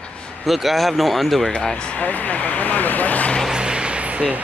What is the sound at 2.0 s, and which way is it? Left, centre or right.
Vehicle, left.